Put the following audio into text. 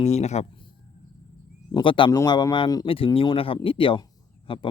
นี้นะครับ มันก็ต่ำลงมาประมาณไม่ถึงนิ้วนะครับ นิดเดียวครับ